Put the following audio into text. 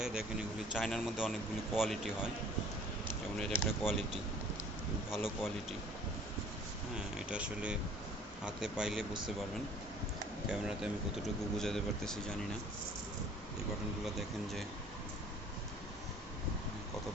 দেখেন এগুলি চায়নার মধ্যে অনেকগুলি কোয়ালিটি হয়, যেমন এটা একটা কোয়ালিটি, খুব ভালো কোয়ালিটি। হ্যাঁ, এটা আসলে হাতে পাইলে বুঝতে পারবেন, ক্যামেরাতে আমি কতটুকু বোঝাতে পারতেছি জানি না। এই বাটনগুলো দেখেন যে কত।